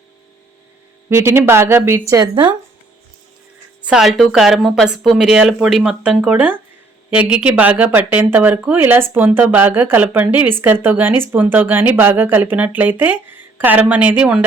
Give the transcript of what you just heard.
వీటిని బాగా బీట్ చేద్దాం. సాల్టు, కారము, పసుపు, మిరియాల పొడి మొత్తం కూడా ఎగ్గికి బాగా పట్టేంత వరకు ఇలా స్పూన్తో బాగా కలపండి. విస్కర్తో కానీ స్పూన్తో కానీ బాగా కలిపినట్లయితే కారం అనేది.